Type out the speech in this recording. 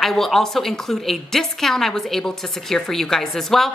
I will also include a discount I was able to secure for you guys as well.